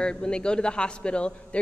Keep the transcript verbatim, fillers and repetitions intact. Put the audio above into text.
When they go to the hospital, they're